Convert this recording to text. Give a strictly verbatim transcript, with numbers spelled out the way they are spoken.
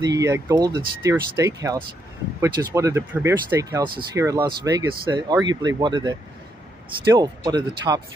The uh, Golden Steer Steakhouse, which is one of the premier steakhouses here in Las Vegas, uh, arguably one of the, still one of the top